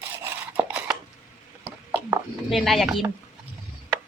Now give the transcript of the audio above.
เป็นได้อยากกิน